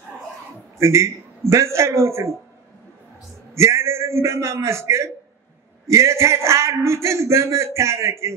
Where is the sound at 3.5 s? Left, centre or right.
Right.